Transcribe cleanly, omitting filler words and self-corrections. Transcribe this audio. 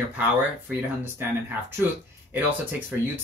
Your power for you to understand and have truth. It also takes for you to